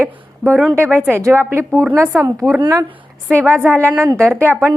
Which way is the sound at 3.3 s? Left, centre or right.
Right.